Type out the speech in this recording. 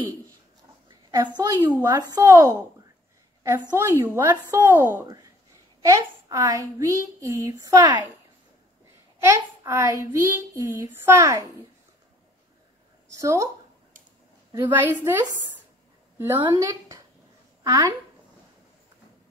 F-O-U-R 4. F-O-U-R 4. F-I-V-E 5. F-I-V-E 5. So, revise this, learn it and